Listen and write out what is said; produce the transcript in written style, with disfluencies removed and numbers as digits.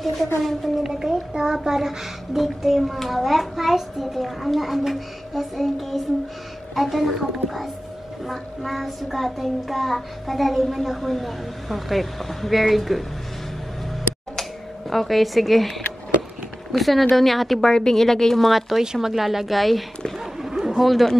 Dito ko lang po nilagay ito para dito yung mga wet wipes, dito yung ano, and then just in case ito nakabukas, masugatan ka, padali mo na kunin. Okay po. Very good. Okay, sige. Gusto na daw ni Ate Barbie ilagay yung mga toys, siya maglalagay. Hold on.